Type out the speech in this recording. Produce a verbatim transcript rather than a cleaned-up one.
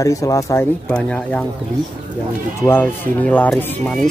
Hari Selasa ini banyak yang beli, yang dijual sini laris manis.